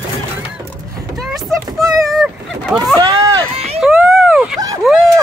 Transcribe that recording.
There's the fire! What's up? Woo! Woo!